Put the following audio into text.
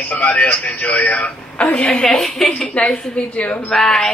Somebody else enjoy y'all. Okay. Nice to meet you. Bye.